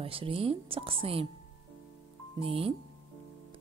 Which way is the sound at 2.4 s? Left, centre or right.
Right.